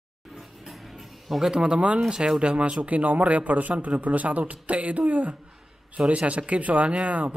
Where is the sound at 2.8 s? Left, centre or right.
Right.